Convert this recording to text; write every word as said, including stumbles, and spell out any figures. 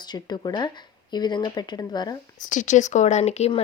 చుట్టూ కూడా ఈ విధంగా పెట్టడం ద్వారా స్టిచ్ చేసుకోవడానికి.